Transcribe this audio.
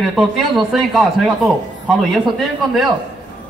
또 띄워줬으니까 저희가 또 바로 이어서 뛸 건데요.